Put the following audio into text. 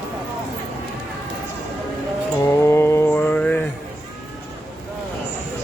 โอ้ย